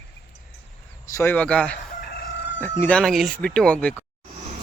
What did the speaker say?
So ಇವಾಗ ನಿಧಾನಾಗಿ ಇಳಿಸ್ಬಿಟ್ಟು ಹೋಗಬೇಕು.